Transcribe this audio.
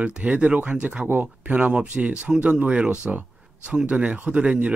대대로 간직하고 변함없이 성전 노예로서 성전의 허드렛 일을